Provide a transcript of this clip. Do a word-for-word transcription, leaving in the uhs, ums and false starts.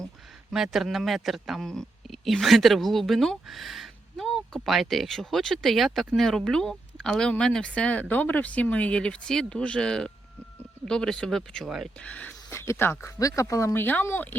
Метр на метр там і метр в глибину. Ну, копайте, якщо хочете. Я так не роблю, але у мене все добре, всі мої ялівці дуже добре себе почувають. І так, викопала ми яму.